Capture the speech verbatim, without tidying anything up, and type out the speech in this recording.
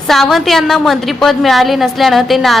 सावंत यांना मंत्रिपद मिळाले नसल्यानं ते नाराज.